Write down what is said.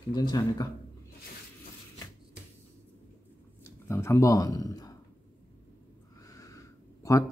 괜찮지 않을까? 그 다음 3번.